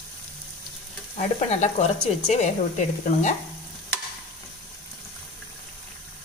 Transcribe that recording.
அடுப்பை நல்லா குறைச்சி வச்சு வேக விட்டு எடுத்துக்கணுங்க.